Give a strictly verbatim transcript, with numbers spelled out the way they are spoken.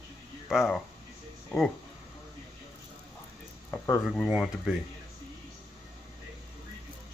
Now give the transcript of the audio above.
Bow. Ooh. How perfect we want it to be.